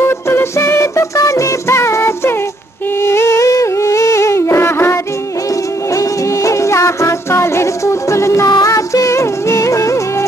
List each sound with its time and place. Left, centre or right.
0.0 s music: left
3.0 s humming: left
5.9 s music: left
8.5 s music: left